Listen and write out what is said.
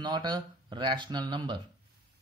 Not a rational number.